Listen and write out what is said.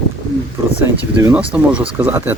Процентів 90 можу сказати.